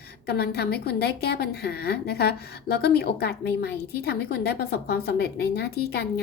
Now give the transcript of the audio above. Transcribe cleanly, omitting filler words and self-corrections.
กำลังทำให้คุณได้แก้ปัญหานะคะแล้วก็มีโอกาสใหม่ๆ ที่ทำให้คุณได้ประสบความสำเร็จในหน้าที่การงาน